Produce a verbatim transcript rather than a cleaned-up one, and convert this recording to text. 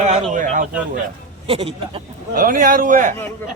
હારું હે, હા, પૂરું હે. હવે નહીં હારું હે.